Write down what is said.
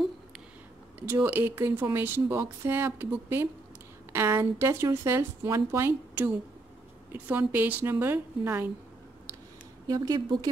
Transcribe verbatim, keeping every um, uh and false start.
जो एक information box है आपकी बुक पे, and test yourself one point two, it's on page number nine. ये आपके बुक के।